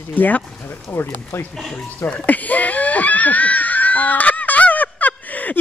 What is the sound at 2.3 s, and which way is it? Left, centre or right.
Speech, left.